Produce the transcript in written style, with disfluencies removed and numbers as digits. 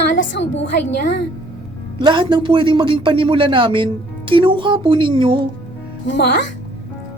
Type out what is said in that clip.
Alas ang buhay niya. Lahat ng pwedeng maging panimula namin, kinuha po ninyo. Ma?